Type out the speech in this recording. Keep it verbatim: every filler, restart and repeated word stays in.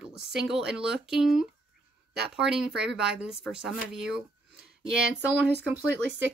single and looking. That part ain't for everybody, but it's for some of you. Yeah, and someone who's completely sick.